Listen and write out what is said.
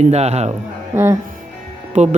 Dahaw. Ah. Pobre.